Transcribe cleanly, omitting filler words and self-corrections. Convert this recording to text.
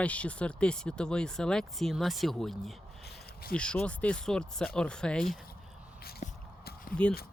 Кращі сорти світової селекції на сьогодні. І шостий сорт — це Орфей. Він